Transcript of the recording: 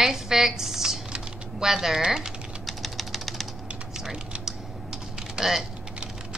I fixed weather, sorry, but.